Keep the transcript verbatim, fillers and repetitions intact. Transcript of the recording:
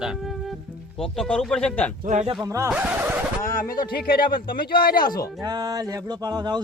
કોક તો કરવું પડશે કે તાન. તો હેડે ભમરા. હા, અમે તો ઠીક હેડ્યા, પણ તમે ચો હેડ્યા છો? લ્યા, લેબડો પાડવા જાવ.